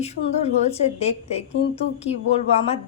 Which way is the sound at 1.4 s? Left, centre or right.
Left.